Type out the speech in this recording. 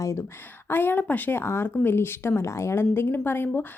അയാളെ പക്ഷേ ആർക്കും വലിയ ഇഷ്ടമല്ല. അയാൾ എന്തെങ്കിലും പറയുമ്പോൾ